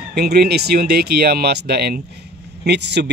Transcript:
Yung green is Hyundai, Kia, Mazda, and Mitsubishi.